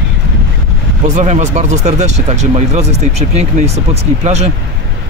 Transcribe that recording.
Pozdrawiam Was bardzo serdecznie, także moi drodzy, z tej przepięknej sopockiej plaży.